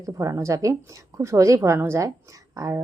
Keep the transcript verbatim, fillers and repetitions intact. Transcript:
ভরানো যাবে, খুব সহজেই ভরানো যায়। আর।